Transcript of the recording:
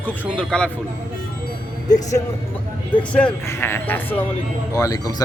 খুব সুন্দর কালারফুল। দেখছেন দেখছেন? হ্যাঁ। আসসালামু আলাইকুম। ওয়ালাইকুম।